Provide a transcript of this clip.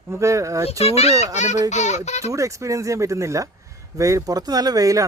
നമുക്ക് ചൂട് എക്സ്പീരിയൻസ് ചെയ്യാൻ പറ്റുന്നില്ല. പുറത്ത് നല്ല വെയിലാണ്.